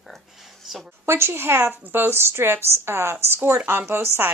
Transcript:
So once you have both strips scored on both sides,